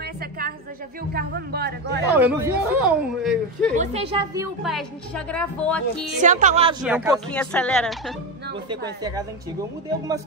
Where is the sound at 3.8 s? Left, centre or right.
Right.